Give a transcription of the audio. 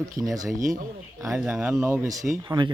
কিনে চাই, আঁই জাগান ন বেচি।